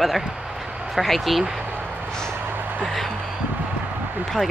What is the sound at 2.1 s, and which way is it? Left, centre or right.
Vehicle, centre.